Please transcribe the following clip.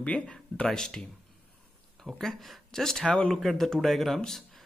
Be dry steam. Okay, just have a look at the two diagrams.